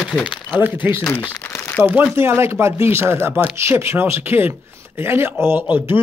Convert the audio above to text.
I like the taste of these. But one thing I like about these, about chips when I was a kid, or